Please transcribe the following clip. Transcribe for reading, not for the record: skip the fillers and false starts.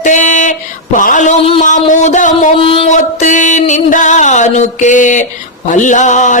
பாலும் அமுதமும் ஒத்து நின்றானுக்கே. பல்லா.